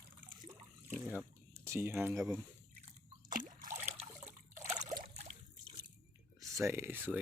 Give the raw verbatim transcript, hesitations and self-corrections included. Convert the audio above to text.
นี่ครับสีหางครับผม ใส่สวย